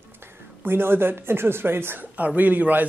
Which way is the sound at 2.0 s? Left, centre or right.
Right.